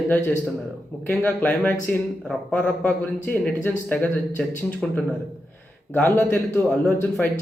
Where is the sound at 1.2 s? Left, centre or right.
Left.